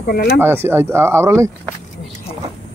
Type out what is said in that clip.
Con la lámpara. Ahí, así, ahí, ábrale.